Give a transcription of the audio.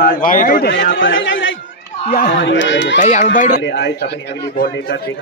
White यहाँ पर। आयुष अपनी अगली बॉल लेकर।